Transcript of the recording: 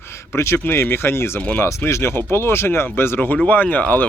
Причіпний механізм у нас нижнього положення, без регулювання, але